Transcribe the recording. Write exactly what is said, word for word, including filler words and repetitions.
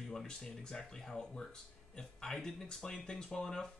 You understand exactly how it works. If I didn't explain things well enough,